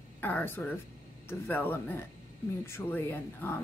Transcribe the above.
Our sort of development mutually and